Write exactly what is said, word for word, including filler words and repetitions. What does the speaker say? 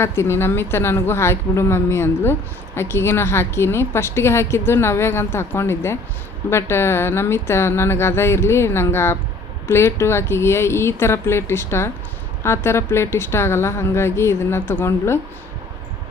ಹಾಕ್ತೀನಿ. ನಮಿತ ನನಗೂ ಹಾಕಿಬಿಡು ಮಮ್ಮಿ ಅಂದ್ಲು. ಆಕಿಗೇನು ಹಾಕೀನಿ. ಫಸ್ಟಿಗೆ ಹಾಕಿದ್ದು ನವ್ಯಾಗಂತ ಹಾಕ್ಕೊಂಡಿದ್ದೆ, ಬಟ್ ನಮಿತ ನನಗೆ ಅದ ಇರಲಿ, ನಂಗೆ ಆ ಪ್ಲೇಟು ಆಕಿಗೆ ಈ ಥರ ಪ್ಲೇಟ್ ಇಷ್ಟ, ಆ ಥರ ಪ್ಲೇಟ್ ಇಷ್ಟ ಆಗಲ್ಲ, ಹಾಗಾಗಿ ಇದನ್ನು ತೊಗೊಂಡ್ಲು.